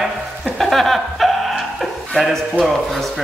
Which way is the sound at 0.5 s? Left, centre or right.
Centre.